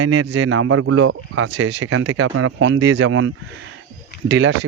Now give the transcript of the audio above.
যে নাম্বারগুলো আছে সেখান থেকে আপনারা ফোন দিয়ে যেমন ডিলারশিপ।